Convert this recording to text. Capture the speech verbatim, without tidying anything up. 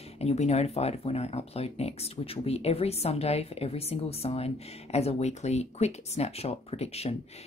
and you'll be notified of when I upload next, which will be every Sunday for every single sign as a weekly quick snapshot prediction.